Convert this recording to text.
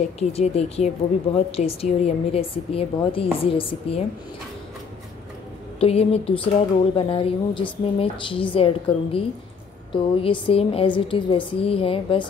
Check कीजिए, देखिए, वो भी बहुत टेस्टी और यम्मी रेसिपी है, बहुत ही इजी रेसिपी है। तो ये मैं दूसरा रोल बना रही हूँ जिसमें मैं चीज़ ऐड करूँगी। तो ये same as it is वैसी ही है, बस।